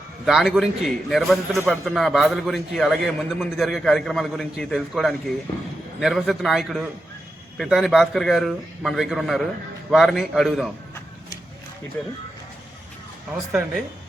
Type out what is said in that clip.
దాని గురించి, నిర్వాసితులు పడుతున్న బాధల గురించి, అలాగే ముందు ముందు జరిగే కార్యక్రమాల గురించి తెలుసుకోవడానికి నిర్వాసిత నాయకుడు పితాని భాస్కర్ గారు మన దగ్గర ఉన్నారు. వారిని అడుగుదాం. మీ పేరు? నమస్తే అండి.